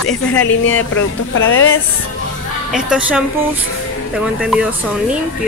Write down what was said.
Esta es la línea de productos para bebés. Estos shampoos, tengo entendido, son limpios.